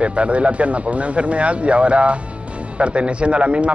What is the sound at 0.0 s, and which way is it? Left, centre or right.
Speech, right.